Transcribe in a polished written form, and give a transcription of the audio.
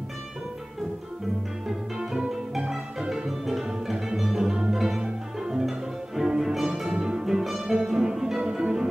(no speech)